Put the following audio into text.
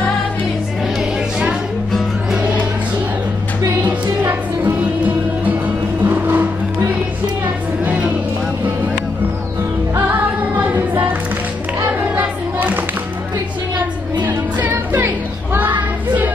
Love is reaching, reaching, reaching out to me, reaching out to me. All the wonders of everlasting love, reaching out to me. 2, 3, 1, 2.